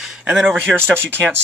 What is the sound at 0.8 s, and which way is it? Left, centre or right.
Speech, right.